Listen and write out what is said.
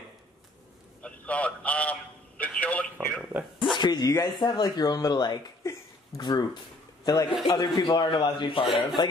I just saw it. Is Joe looking cute? This is crazy. You guys have like your own little like group that like other people aren't allowed to be part of. Like.